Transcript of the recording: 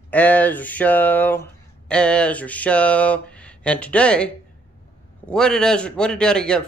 Ezra Show, Ezra Show. And today, what did Daddy get